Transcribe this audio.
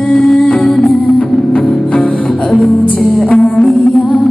Ludzie omijają.